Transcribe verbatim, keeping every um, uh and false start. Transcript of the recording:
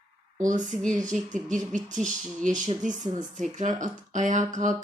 Olası gelecekte bir bitiş yaşadıysanız tekrar ayağa kalk.